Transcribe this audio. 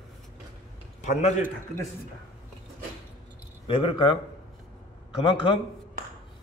반나절 다 끝냈습니다. 왜 그럴까요? 그만큼.